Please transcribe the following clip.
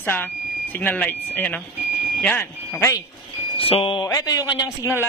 Sa signal lights. Ayan o. Yan. Okay. So, ito yung kanyang signal.